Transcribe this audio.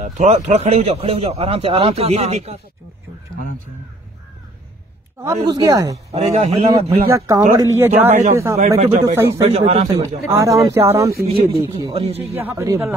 थोड़ा थोड़ा खड़े हो जाओ, खड़े हो जाओ, आराम से, आराम से, धीरे धीरे, आराम से। कहाँ घुस गया है? अरे जा, हिलना मत। भैया कांवड़ लिए जा रहे थे। बैठो बैठो, सही सही बैठो, सही, आराम से आराम से। ये देखिए, अरे।